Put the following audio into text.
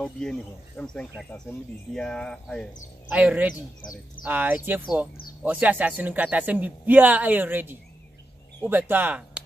Obi ani ho sɛ nkratasɛm no biribiara ayɛ Ayɛ ready. Ah, etiefoɔ, ɔsɛ asase no nkratasɛm biribiara ayɛ ready. Wobɛtɔ a.